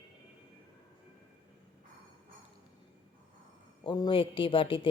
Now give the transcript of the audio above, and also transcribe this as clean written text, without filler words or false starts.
অন্য একটি বাটিতে।